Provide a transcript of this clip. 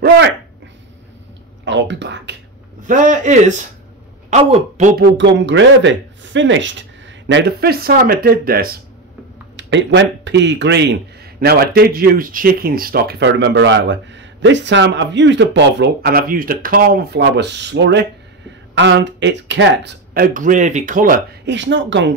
Right, I'll be back. There is our bubblegum gravy finished. Now, the first time I did this, it went pea green. Now, I did use chicken stock, if I remember rightly. This time, I've used a Bovril and I've used a cornflour slurry, and it's kept a gravy colour. It's not gone